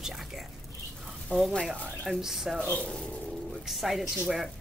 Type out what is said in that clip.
Jacket. Oh my God, I'm so excited to wear.